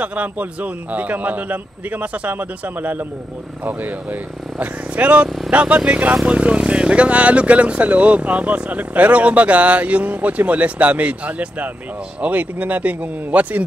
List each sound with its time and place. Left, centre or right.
0.0 s a man's voice: right